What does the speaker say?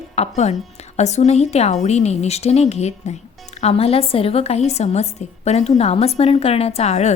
आपण असूनही ते आवडीने निष्ठेने घेत नाही. आम्हाला सर्व काही समजते, परंतु नामस्मरण करण्याचा आळस.